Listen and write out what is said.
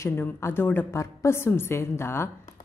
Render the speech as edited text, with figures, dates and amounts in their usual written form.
அதோட பர்பஸும் சேர்ந்தா.